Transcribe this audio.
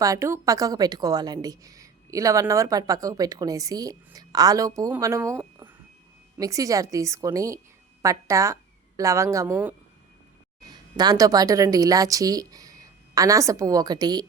పాటు పక్కకు పెట్టుకోవాలండి. ఇలా 1 అవర్ పాటు పక్కకు పెట్టుకునేసి ఆలోపు మనము మిక్సీ జార్ తీసుకొని పట్ట, లవంగము, దాంతోపాటు 2 ఇలాచి, అనాస పువ్వు ఒకటి.